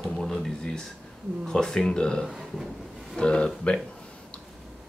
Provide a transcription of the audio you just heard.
Hormonal disease causing the back.